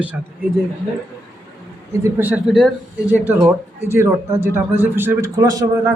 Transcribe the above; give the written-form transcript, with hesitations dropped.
সাথে এই যে প্রেশার ফিটের এই যে একটা রড, এই যে রডটা যেটা আমরা যে প্রেশার ফিট খোলার সময়।